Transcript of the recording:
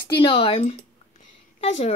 Arm. That's a